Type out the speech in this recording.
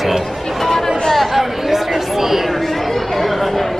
He got him the booster seat.